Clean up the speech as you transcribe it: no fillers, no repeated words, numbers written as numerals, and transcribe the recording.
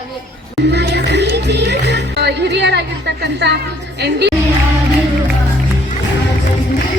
ಹಿರಿಯರಾಗಿರ್ತಕ್ಕಂಥ ND.